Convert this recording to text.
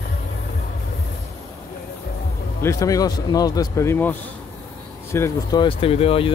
Listo amigos, nos despedimos. Si les gustó este video, ayúdenme.